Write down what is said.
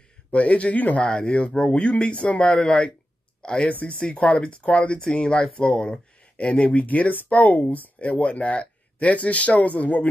But it just, you know how it is, bro. When you meet somebody like a SEC quality team like Florida, and then we get exposed and whatnot, that just shows us what we